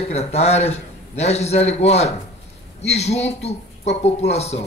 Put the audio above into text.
Secretárias, né, Gisele Gobi? E junto com a população.